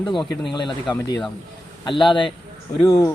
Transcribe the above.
നോക്കിയിട്ട് നിങ്ങൾ ഇതിനകത്ത് കമൻറ്റ് ചെയ്താൽ മതി. അല്ലാതെ ഒരു